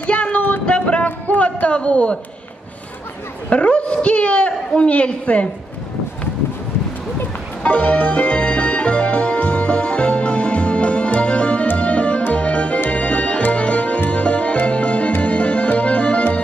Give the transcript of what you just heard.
Татьяну Доброхотову. Русские умельцы.